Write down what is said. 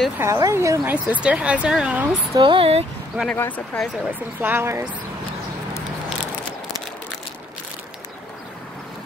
How are you? My sister has her own store. I'm gonna go and surprise her with some flowers.